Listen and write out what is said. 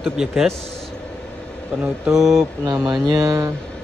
Penutup ya guys, penutup namanya.